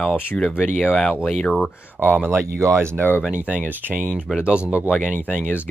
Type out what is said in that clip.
I'll shoot a video out later and let you guys know if anything has changed, but it doesn't look like anything is